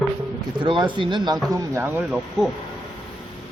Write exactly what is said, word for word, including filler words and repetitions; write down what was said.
이렇게 들어갈 수 있는 만큼 양을 넣고.